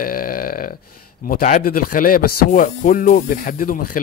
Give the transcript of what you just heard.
متعدد الخلايا، بس هو كله بنحدده من خلال.